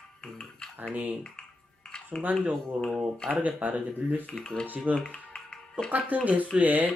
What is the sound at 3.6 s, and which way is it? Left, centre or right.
Speech, right.